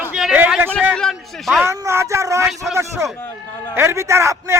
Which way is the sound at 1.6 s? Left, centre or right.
Right.